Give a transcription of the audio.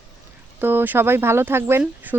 তো সবাই ভালো থাকবেন।